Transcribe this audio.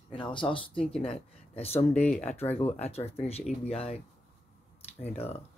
And I was also thinking that someday after I finish ABI and